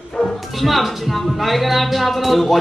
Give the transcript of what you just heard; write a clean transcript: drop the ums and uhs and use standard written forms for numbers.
Ma'am, lagi ka namin pinapanood.